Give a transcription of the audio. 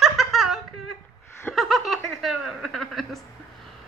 Okay. Oh my God.